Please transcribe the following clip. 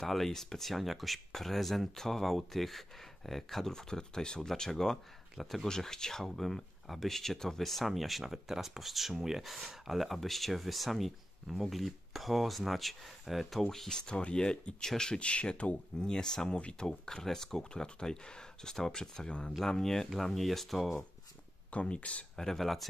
Dalej specjalnie jakoś prezentował tych kadrów, które tutaj są. Dlaczego? Dlatego, że chciałbym, abyście to wy sami, ja się nawet teraz powstrzymuję, ale abyście wy sami mogli poznać tą historię i cieszyć się tą niesamowitą kreską, która tutaj została przedstawiona. Dla mnie jest to komiks rewelacyjny.